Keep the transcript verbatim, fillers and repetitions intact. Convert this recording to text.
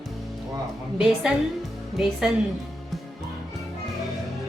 वा मग. बेसन, बेसन.